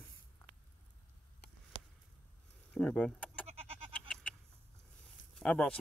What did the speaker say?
Come here, bud. I brought some.